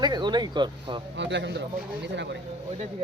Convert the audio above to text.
অনেকই কর। হ্যাঁ। নিচে না পড়ে।